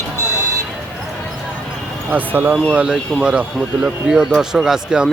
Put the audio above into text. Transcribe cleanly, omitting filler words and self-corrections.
আসসালামু আলাইকুম রহমতুল্লাহ। প্রিয় দর্শক, আজকে আমি